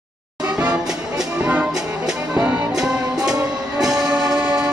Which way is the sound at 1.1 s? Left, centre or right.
Centre.